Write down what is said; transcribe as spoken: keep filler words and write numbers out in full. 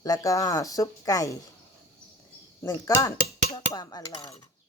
แล้วก็ซุปไก่ หนึ่งก้อนเพื่อความอร่อย